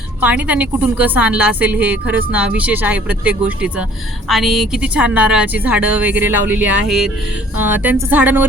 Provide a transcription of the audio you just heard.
पाणी त्यांनी कुठून कसं आणलं असेल हे खरंच ना विशेष आहे प्रत्येक गोष्टीचं. आणि किती छान नारळाची झाडं वगैरे लावलेली आहेत. त्यांचं झाडांवर.